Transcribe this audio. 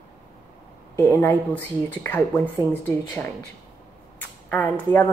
It enables you to cope when things do change. And the other